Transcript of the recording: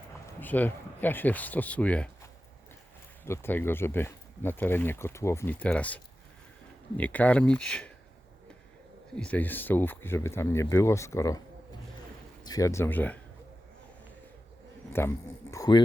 Że ja się stosuję do tego, żeby na terenie kotłowni teraz nie karmić i tej stołówki, żeby tam nie było, skoro twierdzą, że tam pchły.